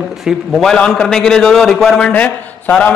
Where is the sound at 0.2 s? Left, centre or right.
Centre.